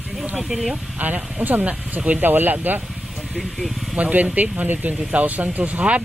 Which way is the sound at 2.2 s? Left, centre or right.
Right.